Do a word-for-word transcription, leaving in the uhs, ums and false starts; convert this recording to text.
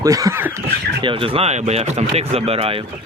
Я вже знаю, бо я ж там тих забираю.